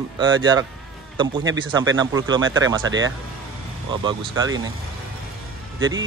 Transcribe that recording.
Jarak tempuhnya bisa sampai 60 km ya Mas Ade ya. Wah, bagus sekali ini. Jadi